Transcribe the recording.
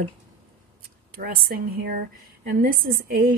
Dressing here. And this is